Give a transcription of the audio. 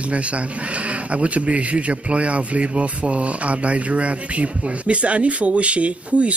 Business, and I'm going to be a huge employer of labor for our Nigerian people. Mr. Anifowose, who is